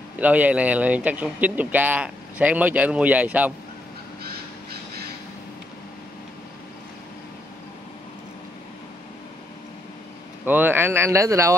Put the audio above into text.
Đôi giày này là chắc cũng 90k, sáng mới chợ mua giày xong. Còn anh đến từ đâu?